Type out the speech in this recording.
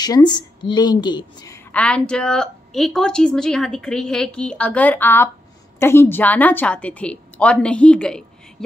लेंगे। एंड एक और चीज़ मुझे यहाँ दिख रही है कि अगर आप कहीं जाना चाहते थे और नहीं गए।